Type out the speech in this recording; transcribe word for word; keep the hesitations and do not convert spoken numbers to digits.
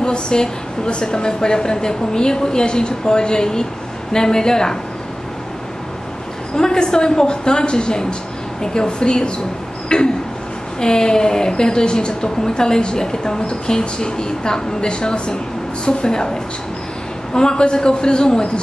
Você, que você também pode aprender comigo e a gente pode aí, né, melhorar. Uma questão importante, gente, é que eu friso, é, perdoe, gente, eu tô com muita alergia, aqui tá muito quente e tá me deixando assim, super alérgica. Uma coisa que eu friso muito,